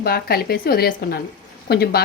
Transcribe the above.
బాగా కలిపేసి వదిలేసుకున్నాను. కొంచెం బాగా.